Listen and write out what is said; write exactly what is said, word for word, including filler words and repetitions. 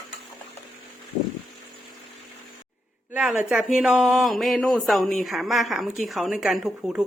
แล้วล่ะจ้ะพี่น้องเมนูเสาร์นี้ค่ะมาค่ะเมื่อกี้เขาในกันทุกผู้ทุก